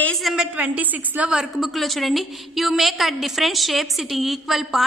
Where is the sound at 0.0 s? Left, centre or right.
Centre.